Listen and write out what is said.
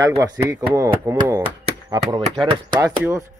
Algo así, como aprovechar espacios.